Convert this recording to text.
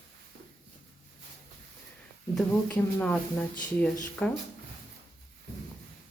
Двокімнатна чешка.